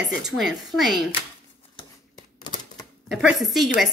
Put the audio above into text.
As their twin flame. The person see you as